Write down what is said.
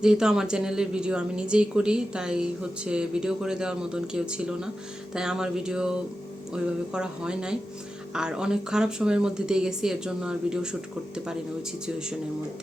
যেহেতু আমার চ্যানেলের ভিডিও আমি নিজেই করি, তাই হচ্ছে ভিডিও করে দেওয়ার মতন কেউ ছিল না, তাই আমার ভিডিও ওইভাবে করা হয় নাই। আর অনেক খারাপ সময়ের মধ্যে দিয়ে গেছি, এর জন্য আর ভিডিও শ্যুট করতে পারিনি ওই সিচুয়েশনের মধ্যে।